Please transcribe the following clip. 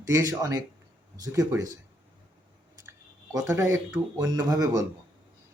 দেশ অনেক ঝুঁকে পড়েছে। কথাটা একটু অন্যভাবে বলবো।